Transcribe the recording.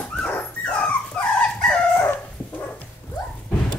(no speech)